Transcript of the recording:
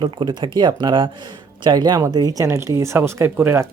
করে থাকি। আপনারা চাইলে আমাদের এই চ্যানেলটি সাবস্ক্রাইব করে রাখতে।